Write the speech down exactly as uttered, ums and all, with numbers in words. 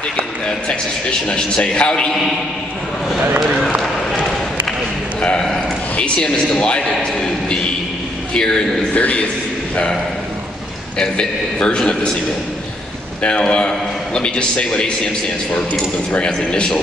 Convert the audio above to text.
In uh, Texas tradition, I should say howdy. Uh, A C M is delighted to be here in the thirtieth uh, version of this event. Now, uh, let me just say what A C M stands for. People have been throwing out the initials.